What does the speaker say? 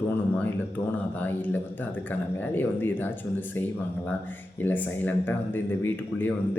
தோணுமா இல்லை தோணாதா, இல்லை வந்து அதுக்கான வேலையை வந்து ஏதாச்சும் வந்து செய்வாங்களா, இல்லை சைலண்ட்டாக வந்து இந்த வீட்டுக்குள்ளேயே வந்து.